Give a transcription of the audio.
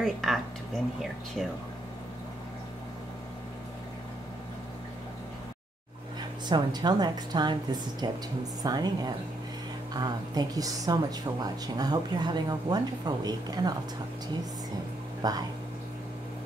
Very active in here too. So until next time, this is Deb Toombs signing out. Thank you so much for watching. I hope you're having a wonderful week, and I'll talk to you soon. Bye.